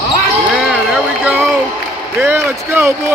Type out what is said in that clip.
Yeah, there we go. Yeah, let's go, boys.